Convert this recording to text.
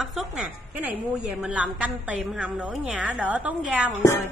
Áp suất nè, cái này mua về mình làm canh tìm hầm nữa nhà đỡ tốn ga mọi người.